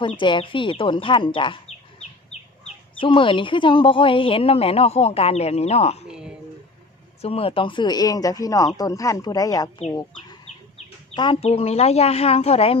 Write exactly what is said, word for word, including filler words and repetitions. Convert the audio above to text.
เพิ่นแจกฟรีต้นพันธุ์จ้ะ ซุมื้อนี้คือจังบ่ค่อยเห็นเนาะแม่เนาะโครงการแบบนี้เนาะ แม่น ซุมื้อต้องซื้อเองจ้ะพี่น้องต้นพันธุ์ผู้ใดอยากปลูก การปลูกนี่ระยะห่างเท่าใด